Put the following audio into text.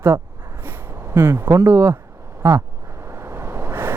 കൊണ്ടുപോവാ. ആ.